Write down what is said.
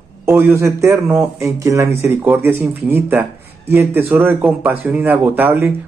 Oh Dios eterno, en quien la misericordia es infinita y el tesoro de compasión inagotable,